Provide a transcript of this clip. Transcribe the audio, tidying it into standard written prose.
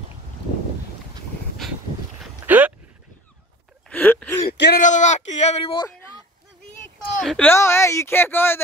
Get another rock. You have any more? Get off the vehicle. No, hey, you can't go in.